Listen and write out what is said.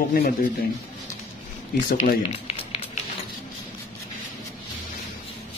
Ni Mother Deng. Isok lang yun.